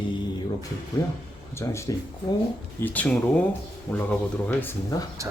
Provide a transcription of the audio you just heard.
이렇게 있고요. 화장실이 있고 2층으로 올라가 보도록 하겠습니다. 자,